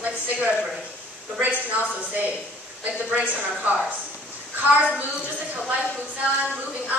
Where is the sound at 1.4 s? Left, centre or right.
Right.